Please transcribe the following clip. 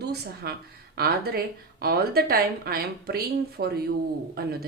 ಸಹ. ಆದರೆ all the time I am praying for you ಅನ್ನೋದನ್ನು.